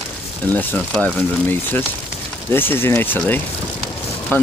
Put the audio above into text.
In less than 500 meters. This is in Italy.